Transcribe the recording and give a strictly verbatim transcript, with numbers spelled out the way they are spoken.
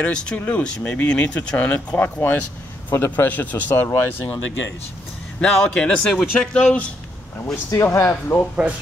Is too loose. Maybe you need to turn it clockwise for the pressure to start rising on the gauge. Now, okay, let's say we check those and we still have low pressure.